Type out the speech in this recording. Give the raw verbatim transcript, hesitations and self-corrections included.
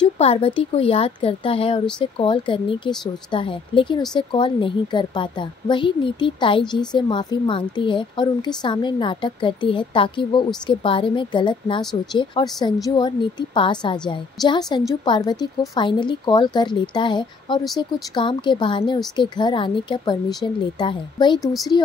जो पार्वती को याद करता है और उसे कॉल करने की सोचता है, लेकिन उसे कॉल नहीं कर पाता। वही नीति ताई जी से माफी मांगती है और उनके सामने नाटक करती है ताकि वो उसके बारे में गलत ना सोचे और संजू और नीति पास आ जाए। जहां संजू पार्वती को फाइनली कॉल कर लेता है और उसे कुछ काम के बहाने उसके घर आने का परमिशन लेता है। वही दूसरी।